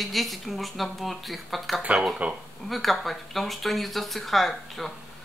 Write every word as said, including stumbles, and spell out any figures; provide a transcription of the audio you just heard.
Десять можно будет их подкопать. Кого-кого? Выкопать, потому что они засыхают все.